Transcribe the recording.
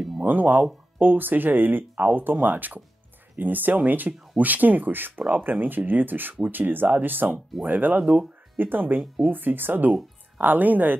Manual ou seja ele automático. Inicialmente, os químicos propriamente ditos utilizados são o revelador e também o fixador, além da